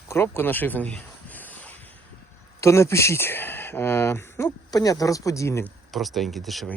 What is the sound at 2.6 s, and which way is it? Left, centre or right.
Speech, left.